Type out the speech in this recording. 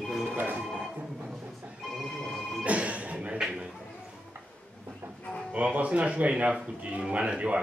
Mukati. Dzimai, dzimai. Wanga usina sure enough kuti mwana ndewake.